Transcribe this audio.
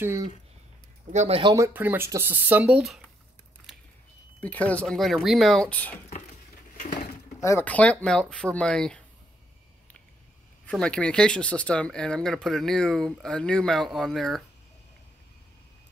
I've got my helmet pretty much disassembled because I'm going to remount. I have a clamp mount for my communication system, and I'm going to put a new mount on there.